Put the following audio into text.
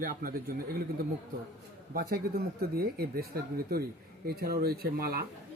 আপনাদের জন্য এগুলো কিন্তু মুক্ত, বাছাইকৃত মুক্ত দিয়ে এই ব্রেসলেটগুলি তৈরি। এছাড়াও রয়েছে মালা।